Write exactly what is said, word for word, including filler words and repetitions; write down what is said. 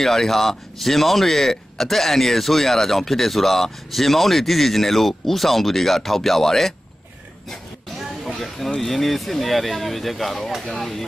တာတွေဟာ ယာဉ်မောင်းတွေရဲ့အသက်အန္တရာယ်စိုးရိမ်ရတာကြောင့်ဖြစ်တယ်ဆိုတာ ယာဉ်မောင်းတွေသိစေချင်တယ်လို့ ဦးဆောင်သူတွေကထောက်ပြပါတယ် ။ ဟုတ်ကဲ့ ကျွန်တော်တို့ယာဉ်တွေစစ်နေရတဲ့ရည်ရွယ်ချက်ကတော့ ကျွန်တော်တို့